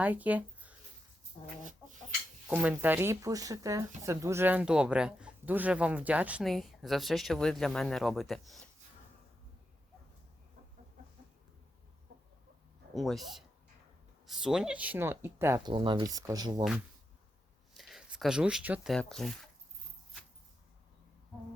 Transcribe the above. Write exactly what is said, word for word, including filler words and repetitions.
Лайки, коментарі пишете. Це дуже добре. Дуже вам вдячний за все, що ви для мене робите. Ось. Сонячно і тепло, навіть скажу вам. Скажу, що тепло.